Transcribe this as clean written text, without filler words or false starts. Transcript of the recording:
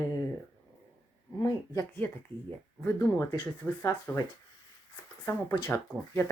Ми як є, так і є. Видумувати щось, висасувати з самого початку. Я